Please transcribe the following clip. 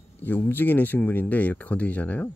이게 움직이는 식물인데 이렇게 건드리잖아요.